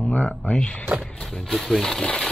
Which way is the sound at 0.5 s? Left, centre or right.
Left.